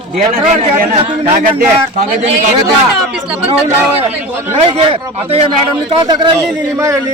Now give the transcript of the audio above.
तक्रार घ्या, तुम्ही नाही म्हणणार. ऑफिसला पण तक्रार घेत नाही. नाही घेत. आता या मॅडमनी का तक्रार लिहिली नाही?